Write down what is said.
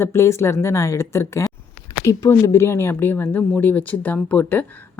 பிளேஸ்லேருந்து நான் எடுத்திருக்கேன். இப்போது இந்த பிரியாணி அப்படியே வந்து மூடி வச்சு தம் போட்டு.